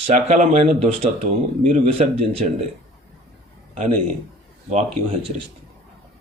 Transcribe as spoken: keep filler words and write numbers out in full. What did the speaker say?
సకలమైన దుష్టత్వము మీరు విసర్జించండి అని వాక్యం హెచ్చరిస్తుంది.